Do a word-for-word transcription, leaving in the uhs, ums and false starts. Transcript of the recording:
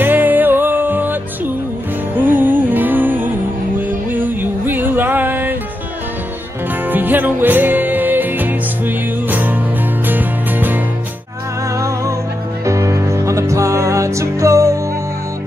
Day or two. Ooh, when will you realize Vienna waits for you? On the pots of gold.